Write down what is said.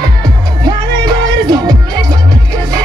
Хванай бързо.